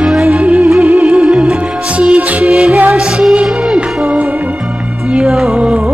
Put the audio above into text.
春雨洗去了心头忧。